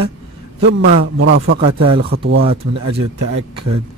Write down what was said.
ثم مرافقة الخطوات من أجل التأكد.